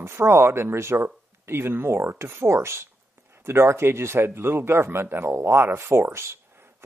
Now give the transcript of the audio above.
Fraud and resort even more to force. The Dark Ages had little government and a lot of force.